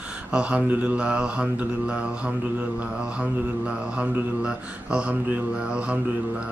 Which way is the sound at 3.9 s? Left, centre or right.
Centre.